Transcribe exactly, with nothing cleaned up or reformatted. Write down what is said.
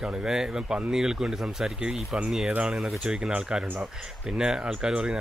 ഇവൻ ഇവൻ പന്നികൾക്ക് വേണ്ടി സംസാരിക്കുക, ഈ പന്നി ഏതാണ് എന്നൊക്കെ ചോദിക്കുന്ന ആൾക്കാരുണ്ടാവും. പിന്നെ ആൾക്കാർ പറയും.